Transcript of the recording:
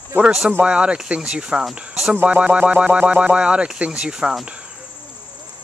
What are some biotic things you found? Some biotic things you found.